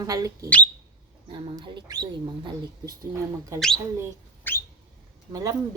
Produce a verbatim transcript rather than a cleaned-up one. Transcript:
Manghalik eh. Na manghalik to eh, manghalik. Gusto niya maghalik-halik. Malambing.